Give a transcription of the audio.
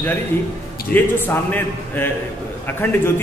पुजारी जी, ये जो सामने अखंड ज्योति।